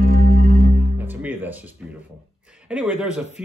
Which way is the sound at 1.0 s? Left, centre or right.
Centre.